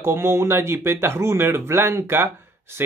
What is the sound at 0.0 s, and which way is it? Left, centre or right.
Speech, right.